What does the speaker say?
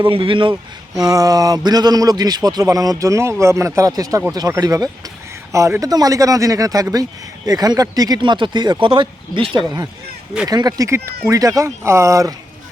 এবং বিভিন্ন বিনোদনমূলক জিনিসপত্র বানানোর জন্য মানে তারা চেষ্টা করছে সরকারিভাবে। আর এটা তো মালিকানাধীন, এখানে থাকবেই। এখানকার টিকিট মাত্র কত ভাই? 20 টাকা। হ্যাঁ, এখানকার টিকিট 20 টাকা। আর